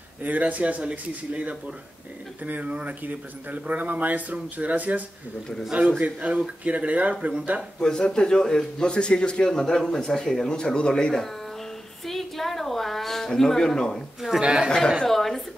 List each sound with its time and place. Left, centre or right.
0.2 s a man's voice: right
7.8 s a man's voice: centre
12.1 s a woman's voice: centre
14.4 s speech: centre
14.7 s speech: centre